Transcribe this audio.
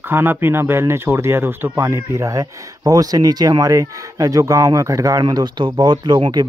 खाना पीना बैल ने छोड़ दिया दोस्तों, पानी पी रहा है। बहुत से नीचे हमारे जो गांव है खटगाड़ में दोस्तों, बहुत लोगों के